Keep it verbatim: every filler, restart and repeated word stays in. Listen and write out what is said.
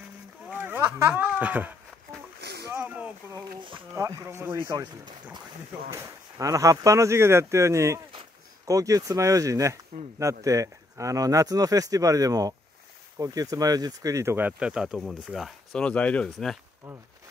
あ、すごいいい香りですね。あの葉っぱの授業でやったように高級爪楊枝に、ね、うん、なって、あの夏のフェスティバルでも高級爪楊枝作りとかやってたと思うんですが、その材料ですね。うん。